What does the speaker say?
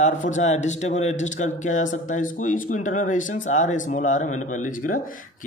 R4 जहाँ adjustable adjust कर किया जा सकता है इसको internal resistance R है, स्मॉल are है, मैंने पहले जिक्र किया।